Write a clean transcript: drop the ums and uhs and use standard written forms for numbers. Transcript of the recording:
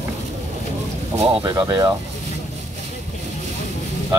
我无乌白甲卖啊。